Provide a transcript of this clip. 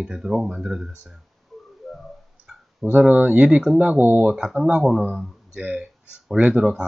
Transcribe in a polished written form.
되도록 만들어 드렸어요. 우선은 일이 끝나고 다 끝나고는 이제 원래대로 다.